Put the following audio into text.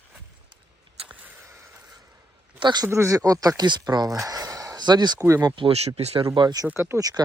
Так що, друзі, от такі справи. Задіскуємо площу після рубаючого каточка.